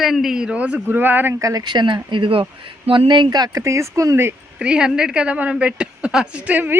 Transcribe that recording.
అండి ఈరోజు గురువారం కలెక్షన్. ఇదిగో మొన్నే ఇంకా అక్క తీసుకుంది. 300 కదా మనం పెట్టాం లాస్ట్ టైం.